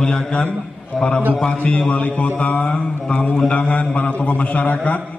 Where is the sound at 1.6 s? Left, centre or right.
Left.